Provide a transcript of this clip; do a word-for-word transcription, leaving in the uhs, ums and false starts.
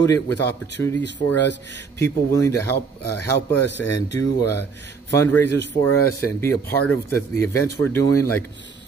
It with opportunities for us, people willing to help uh, help us and do uh, fundraisers for us and be a part of the, the events we're doing. Like,